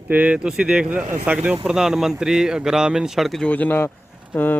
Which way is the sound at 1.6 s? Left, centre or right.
Centre.